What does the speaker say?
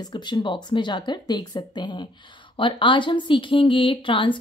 Description box में जाकर देख सकते हैं। और आज हम सीखेंगे।